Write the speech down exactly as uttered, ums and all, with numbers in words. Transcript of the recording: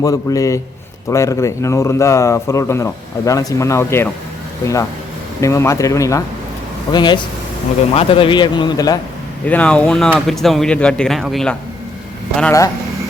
ஒம்பது புள்ளி தொள்ளாயிரம் இருக்குது. இன்னும் நூறு இருந்தால் ஃபோர் வோல்ட் வந்துடும். அது பேலன்சிங் பண்ணால் ஓகே ஆயிரும், ஓகேங்களா? அப்படிங்கும்போது மாற்றி ரெடி பண்ணிடலாம். ஓகேங்க கைஸ், உங்களுக்கு மாற்றுறத வீடியோ எடுக்க முடியுமே தெரியல. இதை நான் ஒவ்வொன்றா பிரித்து தான் வீடியோ எடுத்து காட்டிக்கிறேன், ஓகேங்களா? அதனால்.